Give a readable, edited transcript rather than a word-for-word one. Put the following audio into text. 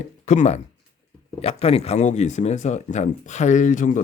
금만 약간의 강옥이 있으면서 한 8 정도.